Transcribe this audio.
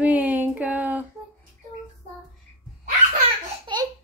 Twinkle.